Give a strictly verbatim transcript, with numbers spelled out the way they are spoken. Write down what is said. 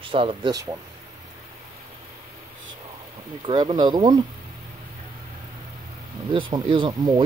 Side of this one. So let me grab another one. Now this one isn't moist.